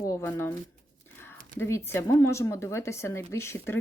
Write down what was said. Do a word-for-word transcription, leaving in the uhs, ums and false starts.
Дивіться, ми можемо дивитися найближчі три.